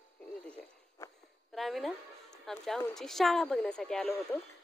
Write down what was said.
तर आम्ही ना आमच्या आहोंची शाळा बघण्यासाठी आलो होतो.